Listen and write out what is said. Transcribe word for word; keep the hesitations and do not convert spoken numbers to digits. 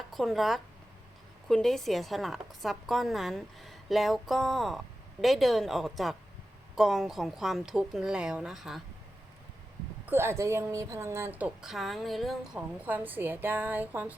คนรัก คุณได้เสียสละทรัพย์ก้อนนั้น แล้วก็ได้เดินออกจากกองของความทุกข์นั้นแล้วนะคะ คืออาจจะยังมีพลังงานตกค้างในเรื่องของความเสียดายความ